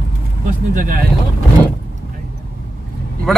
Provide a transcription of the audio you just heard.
बस्ने जग्गा आयो।